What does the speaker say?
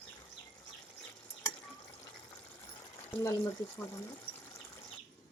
మళ్ళీ మగ్గించుకుంటాను.